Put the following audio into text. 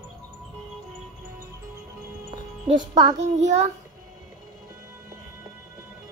Just parking here.